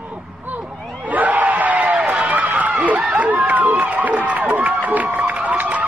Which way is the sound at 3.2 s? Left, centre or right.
Right.